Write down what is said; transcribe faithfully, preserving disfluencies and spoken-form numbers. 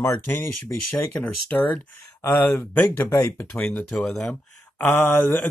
Martini should be shaken or stirred. Uh, big debate between the two of them. Uh,